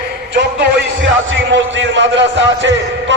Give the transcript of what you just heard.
যত ঐতিহাসিক মসজিদ মাদ্রাসা আছে।